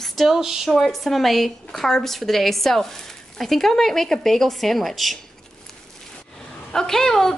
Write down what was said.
Still short some of my carbs for the day, so I think I might make a bagel sandwich. Okay, well,